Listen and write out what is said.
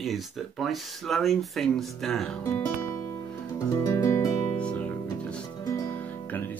Is that by slowing things down, so we're just going to do